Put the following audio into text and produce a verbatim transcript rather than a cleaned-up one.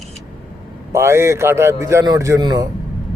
পায়ে কাটা বিঁধানোর জন্য।